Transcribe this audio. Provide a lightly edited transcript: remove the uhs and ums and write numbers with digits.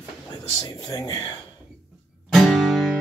Play the same thing.